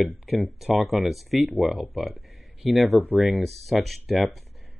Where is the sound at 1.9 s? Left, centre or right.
Centre.